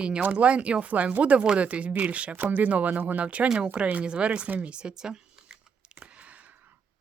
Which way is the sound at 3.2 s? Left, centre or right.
Right.